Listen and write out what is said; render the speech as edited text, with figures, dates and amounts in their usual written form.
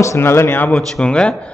நல்லா ஞாபகம் வச்சுக்கோங்க.